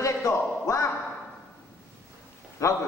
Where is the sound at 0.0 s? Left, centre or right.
Left.